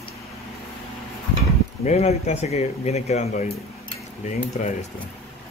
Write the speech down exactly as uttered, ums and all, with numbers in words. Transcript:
Miren la distancia que viene quedando ahí. Le entra esto.